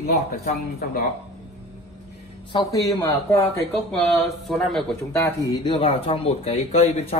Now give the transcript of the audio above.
Ngọt ở trong đó. Sau khi mà qua cái cốc số 5 này của chúng ta thì đưa vào trong một cái cây bên trong.